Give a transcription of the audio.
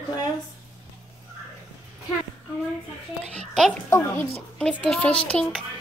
Class? I want to touch it. Guys, oh, you missed the fish tank.